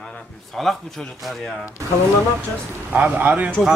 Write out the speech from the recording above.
Yarabbim, salak bu çocuklar ya. Kalanlar ne yapacağız? Abi arıyor. Çok.